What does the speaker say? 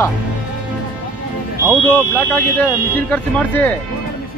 ಹೌದು, ಬ್ಲಾಕ್ ಆಗಿದೆ, ಮಿಷಿನ್ ಖರ್ಚು ಮಾಡಿಸಿ.